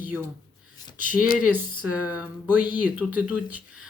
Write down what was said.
Через бої. Тут ідуть.